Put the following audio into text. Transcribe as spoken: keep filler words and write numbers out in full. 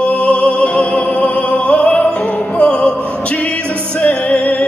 Oh, Jesus said.